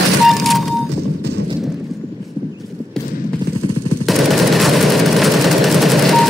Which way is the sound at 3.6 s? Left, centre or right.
Right.